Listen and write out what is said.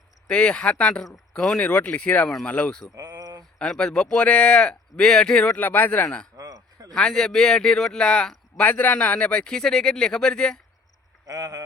તે 7-8 ઘઉંની રોટલી શિરામણમાં લઉં છું. અને પછી બપોરે 2-2.5 રોટલા બાજરાના, સાંજે 2-2.5 રોટલા બાજરાના, અને પછી ખીચડી કેટલી ખબર છે?